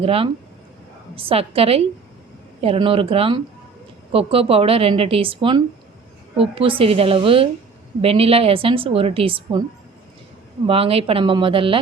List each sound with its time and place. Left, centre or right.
0.0 s a woman's voice: right
10.7 s a woman's voice: right